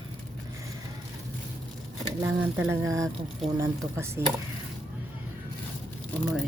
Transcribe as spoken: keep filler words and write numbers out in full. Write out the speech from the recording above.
Kailangan talaga kukunan to kasi.